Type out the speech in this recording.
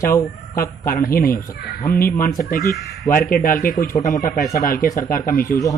का कारण ही नहीं हो सकता। हम नहीं मान सकते कि वायर के डाल के कोई छोटा मोटा पैसा डाल के सरकार का मिसयूज हो।